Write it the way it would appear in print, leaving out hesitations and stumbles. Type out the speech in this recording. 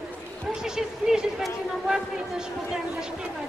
Proszę się zbliżyć, będzie nam łatwiej też potem zaśpiewać.